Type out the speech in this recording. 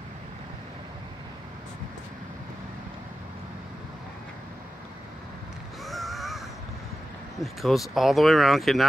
It goes all the way around. Okay, now.